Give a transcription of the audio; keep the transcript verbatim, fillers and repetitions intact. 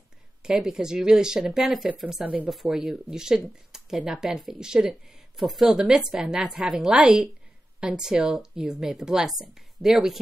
Okay, because you really shouldn't benefit from something before you, you shouldn't, okay, not benefit, you shouldn't fulfill the mitzvah, and that's having light, until you've made the blessing. There we can't.